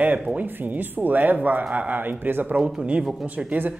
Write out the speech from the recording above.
Apple, enfim, isso leva a empresa para outro nível, com certeza.